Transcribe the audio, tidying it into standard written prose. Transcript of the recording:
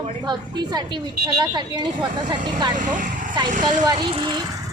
भक्तीसाठी, विठ्ठलासाठी आणि स्वतःसाठी काढतो. सायकलवारी ही.